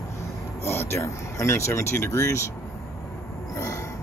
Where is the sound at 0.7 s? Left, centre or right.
Left.